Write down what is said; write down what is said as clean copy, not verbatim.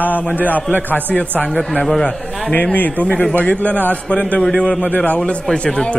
म्हणजे आपल्या खासियत सांगत नाही बघा. नेहमी तुम्ही बघितलं ना आजपर्यंत व्हिडिओमध्ये राहुलच पैसे देतो.